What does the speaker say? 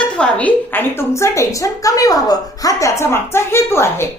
व्हावी आणि तुमचं टेन्शन कमी व्हावं, हा त्याचा मागचा हेतू आहे.